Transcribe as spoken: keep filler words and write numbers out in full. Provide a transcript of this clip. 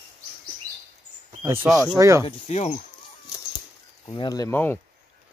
Pessoal, aí, ó. De filme. Comendo limão.